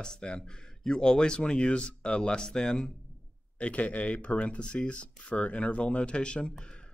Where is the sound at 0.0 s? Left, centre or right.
Centre.